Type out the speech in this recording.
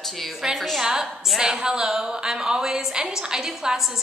To friend me up, say hello. I'm always, anytime, I do classes.